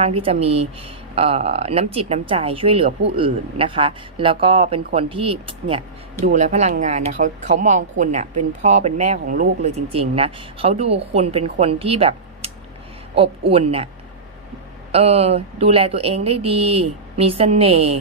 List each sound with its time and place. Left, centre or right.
0.0 s speech: right
13.5 s speech: right
14.9 s speech: right